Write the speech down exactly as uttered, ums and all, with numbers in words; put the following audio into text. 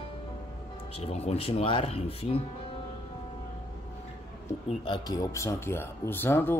Vocês vão continuar, enfim. O, o, aqui, a opção aqui, ó, usando.